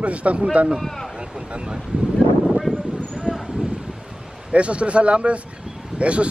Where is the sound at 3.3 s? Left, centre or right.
Right.